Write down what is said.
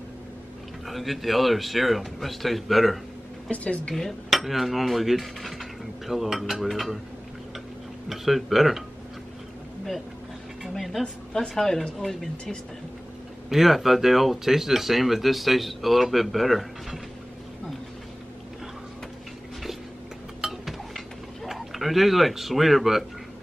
I get the other cereal. This tastes better. This tastes good. Yeah, I normally get Kellogg's or whatever. This tastes better. But I mean, that's how it has always been tasted. Yeah, I thought they all tasted the same, but this tastes a little bit better. It tastes like sweeter, but